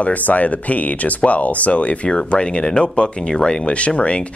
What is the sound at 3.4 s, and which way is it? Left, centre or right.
Speech, left.